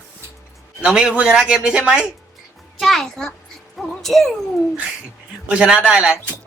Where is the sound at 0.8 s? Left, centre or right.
Centre.